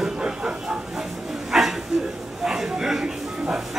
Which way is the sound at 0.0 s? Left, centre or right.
Centre.